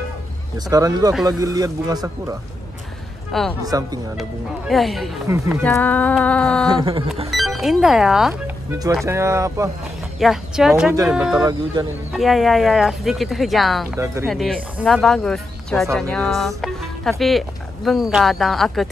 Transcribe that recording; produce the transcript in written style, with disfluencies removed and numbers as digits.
Ya sekarang juga aku lagi lihat bunga sakura. Di sampingnya ada bunga. Ya. Indah ya. Ini cuacanya apa? Ya, cuacanya. Mau hujan ya, bentar lagi hujan ini. Ya, sedikit hujan. Udah gerimis. Jadi nggak bagus cuacanya. Tapi bunga dan aku.